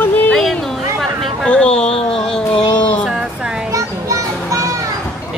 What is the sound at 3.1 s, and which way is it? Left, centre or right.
Music, centre.